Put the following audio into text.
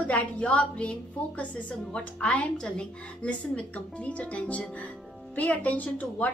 That your brain focuses on what I am telling. Listen with complete attention. Pay attention to what